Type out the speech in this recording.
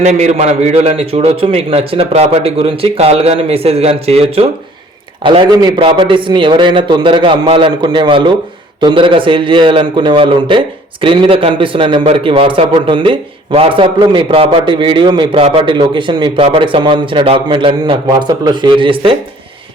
మీరు మన వీడియోలన్నీ చూడొచ్చు. మీకు నచ్చిన ప్రాపర్టీ గురించి కాల్ కానీ మెసేజ్ కానీ చేయొచ్చు. అలాగే మీ ప్రాపర్టీస్ని ఎవరైనా తొందరగా అమ్మాలనుకునే వాళ్ళు, తొందరగా సేల్ చేయాలనుకునే వాళ్ళు ఉంటే స్క్రీన్ మీద కనిపిస్తున్న నెంబర్కి వాట్సాప్ ఉంటుంది. వాట్సాప్లో మీ ప్రాపర్టీ వీడియో, మీ ప్రాపర్టీ లొకేషన్, మీ ప్రాపర్టీకి సంబంధించిన డాక్యుమెంట్లన్నీ నాకు వాట్సాప్లో షేర్ చేస్తే.